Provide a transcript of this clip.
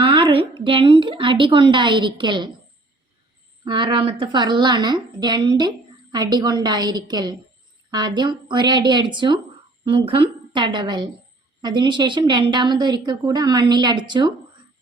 6 2 അടി കൊണ്ടായിരിക്കൽ. ആറാമത്തെ ഫർളാണ് 2 അടി കൊണ്ടായിരിക്കൽ. ആദ്യം ഒരടി അടിച്ചു, മുഖം തടവൽ. അതിനുശേഷം രണ്ടാമതൊരിക്കൽ കൂടെ മണ്ണിൽ അടിച്ചു.